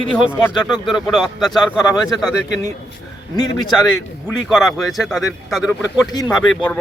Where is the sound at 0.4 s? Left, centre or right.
Centre.